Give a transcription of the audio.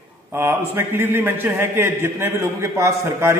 उसमें clearly mention है कि जितने भी लोगों के पास सरकारी